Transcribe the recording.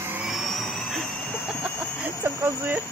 Zoux gorngv nzueic.